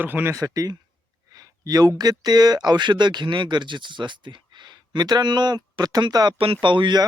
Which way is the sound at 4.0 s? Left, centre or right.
Right.